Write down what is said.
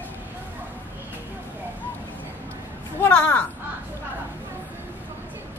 付货了哈。啊，收到了。